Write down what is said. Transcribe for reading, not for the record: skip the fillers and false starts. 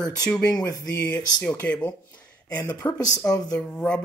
Tubing with the steel cable, and the purpose of the rubber.